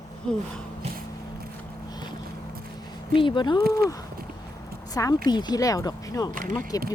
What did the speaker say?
มีบ่เนาะ 3 ปีที่แล้วดอกพี่น้อง ข่อยมาเก็บอยู